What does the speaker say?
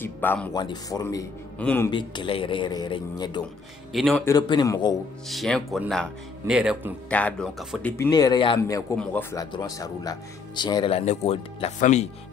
20 000 de former minnu bɛ kɛlɛ yɛrɛ yɛrɛ yɛrɛ ɲɛdɔn. Union européenne mɔgɔw, tiɲɛ kɔni na, ne yɛrɛ kun t'a dɔn k'a fɔ depuis ne yɛrɛ y'a mɛn ko mɔgɔ fila dɔrɔn sar'u la. Tiɲɛ yɛrɛ la, ne ko la famille.